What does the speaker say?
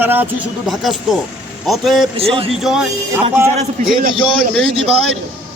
যারা আছি শুধু ঢাকাস্থ। অতএব এই বিজয় এই বিজয় মেহেদী ভাই।